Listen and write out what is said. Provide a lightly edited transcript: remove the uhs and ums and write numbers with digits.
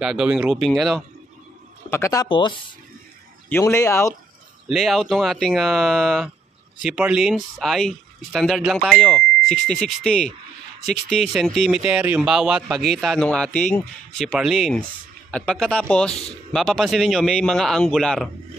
Gagawing roofing ano. Pagkatapos, yung layout ng ating purlins ay standard lang tayo, 60-60. 60 cm yung bawat pagitan ng ating purlins. At pagkatapos, mapapansin niyo may mga angular.